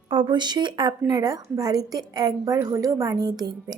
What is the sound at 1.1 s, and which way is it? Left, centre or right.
A woman's voice, right.